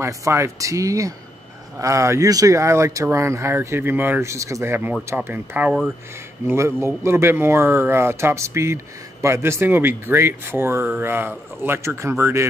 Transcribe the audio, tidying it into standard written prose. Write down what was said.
My 5T. Usually I like to run higher KV motors just because they have more top end power and a little bit more top speed. But this thing will be great for electric converted.